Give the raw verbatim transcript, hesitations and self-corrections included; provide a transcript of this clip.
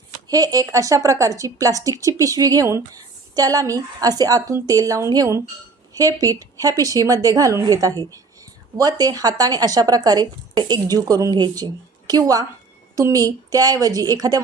हे एक अशा प्रकारची प्लास्टिकची पिशवी घेऊन त्याला मी असे आतून तेल लावून घेऊन हे पीठ ह्या पिशवीमध्ये घालून घेत आहे व ते हाताने अशा प्रकारे एकजीव करून घ्यायचे किंवा तुम्ही त्याऐवजी एखाद्या.